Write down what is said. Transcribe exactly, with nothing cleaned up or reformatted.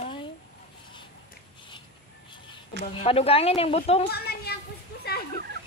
Padugangin yung butong. Wa man niyang kuskusan.